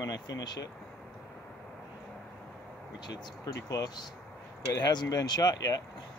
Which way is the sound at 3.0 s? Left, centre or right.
Left.